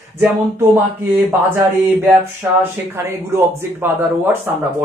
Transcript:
যেমন তোমাকে, বাজারে, ব্যবসা, সেখানে, এগুলো অবজেক্ট বা আদার ওয়ার্ডস আমরা।